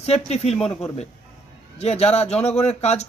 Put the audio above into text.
Safety feel মনে করবে যে যারা জনগণের কাজ।